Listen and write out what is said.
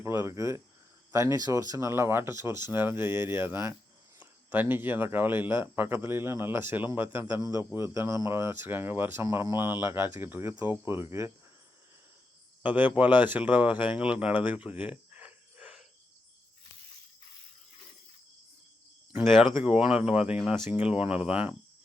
இருக்குது. தண்ணி சோர்ஸு நல்லா வாட்டர் சோர்ஸ் நிறைஞ்ச ஏரியா தான். தண்ணிக்கு அந்த கவலை இல்லை. பக்கத்துலலாம் நல்லா செழும்பாத்தான் தென்னந்தோப்பு, தென்னை மரம் வச்சுருக்காங்க. வருஷம் மரமெல்லாம் நல்லா காய்ச்சிக்கிட்டு இருக்குது. தோப்பு இருக்குது. அதே போல் சில்லற விவசாயங்களும் நடந்துக்கிட்டு இருக்குது. இந்த இடத்துக்கு ஓனர்னு பார்த்தீங்கன்னா சிங்கிள் ஓனர் தான்.